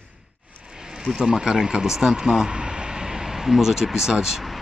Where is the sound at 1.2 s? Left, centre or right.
Right.